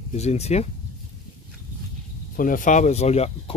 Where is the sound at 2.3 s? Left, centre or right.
Left.